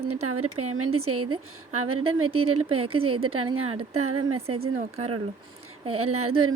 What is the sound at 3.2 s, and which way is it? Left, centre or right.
A woman's voice, right.